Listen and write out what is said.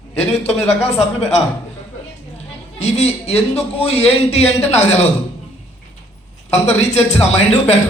8-9 రకాల సప్లిమెంట్. ఇవి ఎందుకు ఏంటి అంటే నాకు తెలియదు, అంత రీసెర్చ్ నా మైండ్ బెటర్.